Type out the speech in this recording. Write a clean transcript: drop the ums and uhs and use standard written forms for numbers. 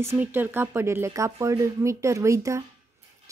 Metre કાપડ એટલે કાપડ મીટર વધ્યા.